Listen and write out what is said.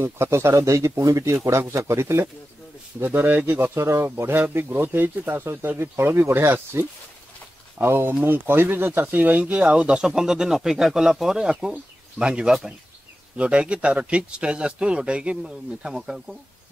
ଖତ ସାର ଦେଇକି ପୁଣି ବି ଟିକେ କୋଡ଼ାକୁସା କରିଥିଲେ, ଯଦ୍ୱାରା କି ଗଛର ବଢ଼ିଆ ବି ଗ୍ରୋଥ ହେଇଛି, ତା ସହିତ ବି ଫଳ ବି ବଢ଼ିଆ ଆସିଛି। ଆଉ ମୁଁ କହିବି ଯେ ଚାଷୀ ଭାଇଙ୍କି ଆଉ 10-15 ଦିନ ଅପେକ୍ଷା କଲା ପରେ ଆକୁ ଭାଙ୍ଗିବା ପାଇଁ, ଯୋଉଟାକି ତାର ଠିକ୍ ଷ୍ଟେଜ୍ ଆସିଥିବ, ଯୋଉଟାକି ମିଠା ମକାକୁ।